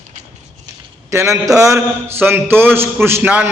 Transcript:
त्यानंतर संतोष कृष्णा.